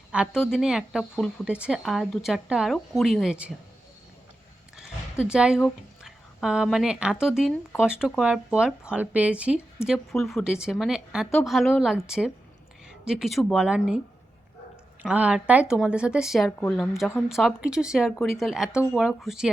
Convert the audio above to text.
এতদিনে একটা ফুল ফুটেছে আর দু চারটা আরও কুড়ি হয়েছে। তো যাই হোক, মানে এতদিন কষ্ট করার পর ফল পেয়েছি যে ফুল ফুটেছে, মানে এত ভালো লাগছে যে কিছু বলার নেই। আর তাই তোমাদের সাথে শেয়ার করলাম। যখন সব কিছু শেয়ার করি তাহলে এত বড় খুশি।